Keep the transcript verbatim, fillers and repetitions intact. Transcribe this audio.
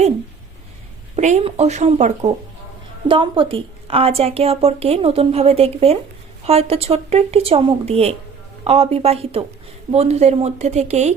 প্রেম ও সম্পর্ক। দম্পতি আজ একে অপরকে নতুনভাবে দেখবেন, হয়তো ছোট্ট একটি চমক দিয়ে। অবিবাহিত বন্ধুদের মধ্যে থেকেই।